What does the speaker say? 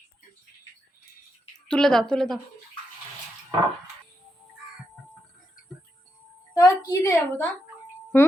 তুলে দাও, তুলে দাও। তা কি দিয়ে যাবো তা? হুম।